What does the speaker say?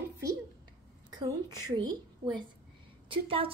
Feet cone tree with 2,000.